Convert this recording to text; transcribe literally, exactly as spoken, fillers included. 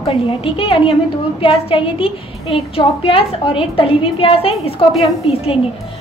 कर लिया है, ठीक है। यानी हमें दो प्याज चाहिए थी, एक चॉप प्याज और एक तली हुई प्याज है, इसको भी हम पीस लेंगे।